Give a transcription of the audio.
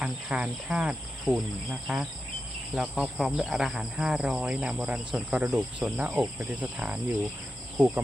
อังคารธาตุฝุ่นนะคะ แล้วก็พร้อมด้วยอรหันต์500นะโบราณส่วนกระดูกส่วนหน้าอกประดิษฐานอยู่ภูก